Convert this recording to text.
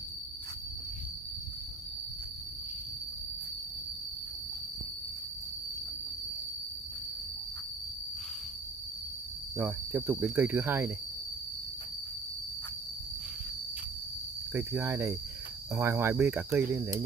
Rồi, tiếp tục đến cây thứ hai này. Cây thứ hai này hoài hoài bê cả cây lên đấy.